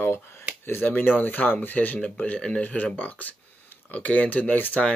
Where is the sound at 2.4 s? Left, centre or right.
Centre.